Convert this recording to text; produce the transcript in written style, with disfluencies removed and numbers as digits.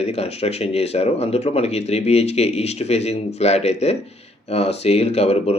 Construction చేశారు. అందులో మనకి 3 BHK east facing flat అయితే సేల్కి అవైలబుల్.